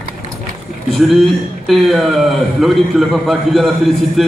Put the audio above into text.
Julie et Loïc, le papa, qui vient la féliciter.